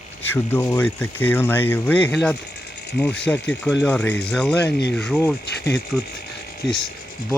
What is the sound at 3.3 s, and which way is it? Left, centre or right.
Speech, left.